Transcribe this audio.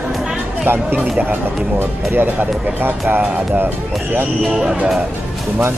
Stunting di Jakarta Timur. Tadi ada kader PKK, ada Posyandu, ada cuman.